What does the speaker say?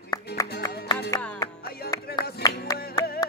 Allá entre la silueta.